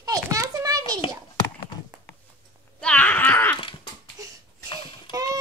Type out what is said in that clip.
Hey, now it's in my video. Ah!